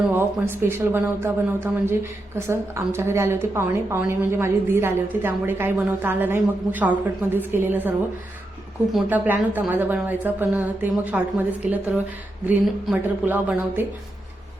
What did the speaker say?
बनवावं, पण स्पेशल बनवता बनवता म्हणजे कसं, आमच्या घरी आले होते पाहुणे. पाहुणे म्हणजे माझे दीर आले होते, त्यामुळे काही बनवता आलं नाही. मग मग शॉर्टकटमध्येच केलेलं सर्व. खूप मोठा प्लॅन होता माझा बनवायचा, पण ते मग शॉर्टमध्येच केलं. तर ग्रीन मटर पुलाव बनवते.